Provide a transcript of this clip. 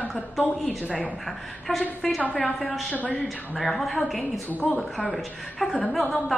课都一直在用它，它是非常非常非常适合日常的，然后它又给你足够的 coverage，它可能没有弄到。